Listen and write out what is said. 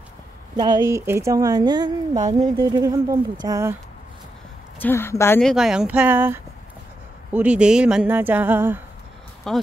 나의 애정하는 마늘들을 한번 보자. 자, 마늘과 양파야, 우리 내일 만나자. 아,